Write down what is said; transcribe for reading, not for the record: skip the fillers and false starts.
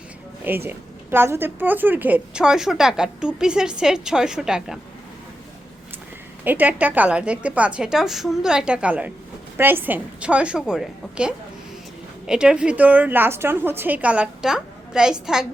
এই যে প্লাজোতে প্রচুর ঘের, 600 টাকা, টু পিসের সেট 600 টাকা। এটা একটা কালার দেখতে পাচ্ছি, এটাও সুন্দর একটা colour, price same 600 করে। ওকে, এটার ভিতর লাস্ট অন হচ্ছে এই কালারটা, প্রাইস থাকবে।